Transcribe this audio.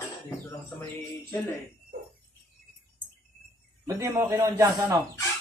Dito lang sa may shell eh. Ba't di mo kinuha dyan sa ano?